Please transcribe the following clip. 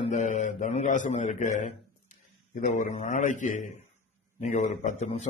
இந்த தனுராசனம் இருக்கு, இதை ஒரு நாளைக்கு நீங்க ஒரு 10 நிமிஷம்.